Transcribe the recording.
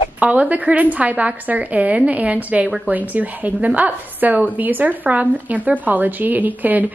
All of the curtain tiebacks are in, and today we're going to hang them up. So these are from Anthropologie, and you can